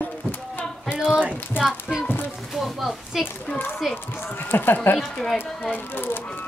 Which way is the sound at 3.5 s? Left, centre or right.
Left.